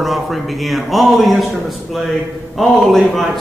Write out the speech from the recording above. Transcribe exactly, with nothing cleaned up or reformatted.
Offering began. All the instruments played, all the Levites